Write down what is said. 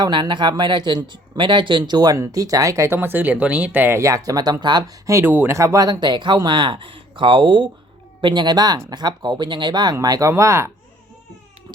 ท่านั้นนะครับไม่ได้เชิญชวนที่จะให้ใครต้องมาซื้อเหรียญตัวนี้ แต่อยากจะมาทำคลาสให้ดูนะครับ ว่าตั้งแต่เข้ามาเขา เป็นยังไงบ้างนะครับ เขาเป็นยังไงบ้าง หมายความว่า